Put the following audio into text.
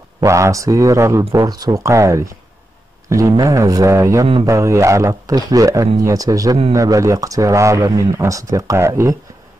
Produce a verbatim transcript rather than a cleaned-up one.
وعصير البرتقال. لماذا ينبغي على الطفل أن يتجنب الاقتراب من أصدقائه؟